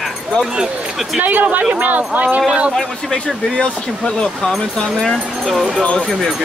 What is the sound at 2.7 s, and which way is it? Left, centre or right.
Speech, centre.